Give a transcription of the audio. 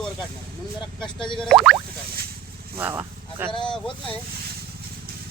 वर काढणार, म्हणून जरा कष्टाची गरज आहे, कष्ट करणार. वा वा. आता जरा होत नाही.